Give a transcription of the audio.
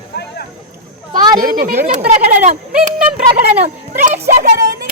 പാറുവിന്റെ മിന്നും പ്രകടനം, മിന്നും പ്രകടനം. പ്രേക്ഷകരെ.